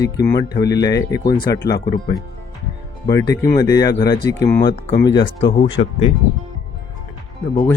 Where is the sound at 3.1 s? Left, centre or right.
Centre.